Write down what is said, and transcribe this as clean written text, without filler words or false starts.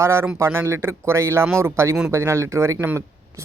6 12 litre குறையில்லாமல் ஒரு 13-14 litre வரைக்கும் நம்ம.